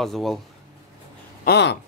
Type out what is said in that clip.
Показывал. А,